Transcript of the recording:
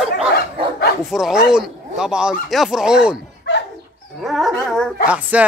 وفرعون طبعا، يا فرعون أحسن.